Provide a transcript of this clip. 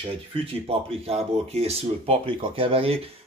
Egy fütyi paprikából készült paprika keverék.